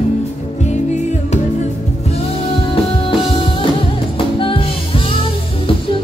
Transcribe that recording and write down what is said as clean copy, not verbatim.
Maybe I would have yours. But I was such a